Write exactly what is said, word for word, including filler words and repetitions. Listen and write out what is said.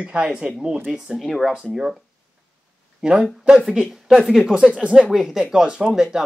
U K has had more deaths than anywhere else in Europe. You know, don't forget, don't forget, of course, that's, isn't that where that guy's from, that um,